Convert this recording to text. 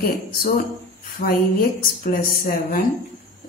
Okay, so 5x plus 7.